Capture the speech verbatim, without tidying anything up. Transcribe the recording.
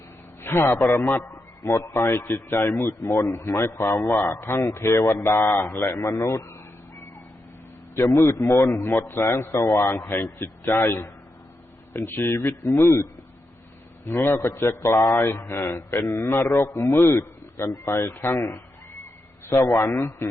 ถ้าปรมัตถ์หมดไปจิตใจมืดมน หมายความว่าทั้งเทวดาและมนุษย์ จะมืดมนหมดแสงสว่างแห่งจิตใจ เป็นชีวิตมืด แล้วก็จะกลายเป็นนรกมืดกันไปทั้งสวรรค์